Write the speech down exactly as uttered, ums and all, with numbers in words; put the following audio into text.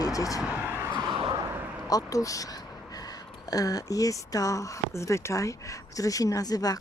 Powiedzieć. Otóż e, jest to zwyczaj, który się nazywa.